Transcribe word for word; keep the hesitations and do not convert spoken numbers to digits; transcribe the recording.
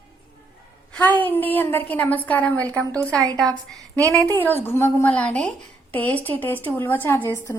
Hi అండి, అందరికీ నమస్కారం. Welcome to Sai talks. నేనైతే ఈరోజు ఘుమఘుమలాడే టేస్టీ టేస్టీ ఉలవచారు చేస్తున్నాను.